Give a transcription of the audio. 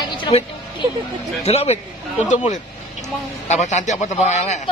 Wit. Delok Wit, untuk mulut. Tambah cantik apa tambah elek?